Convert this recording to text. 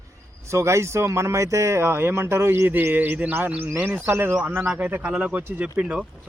So guys, మనమైతే ఏమంటారు, ఇది నేను ఇస్తలేదు, అన్న నాకైతే కళ్ళలోకి వచ్చి చెప్పిండు.